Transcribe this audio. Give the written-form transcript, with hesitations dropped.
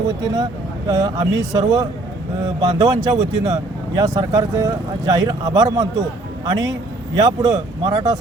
वतीनं आम्ही सर्व बांधवांच्या वतीनं या सरकारचं जाहीर आभार मानतो आणि यापुढं मराठा.